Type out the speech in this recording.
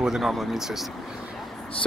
With a normal immune system.